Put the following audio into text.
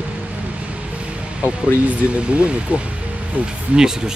А в проїзді не було нікого? Ну, Ні, Сереж.